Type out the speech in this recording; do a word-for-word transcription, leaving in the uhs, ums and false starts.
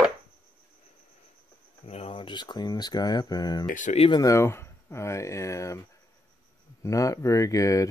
Now I'll just clean this guy up. And okay, so even though I am not very good